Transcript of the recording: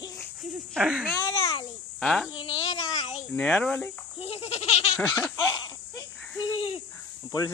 नहर वाली। हाँ? नहर वाली। नहर वाली। पुलिस।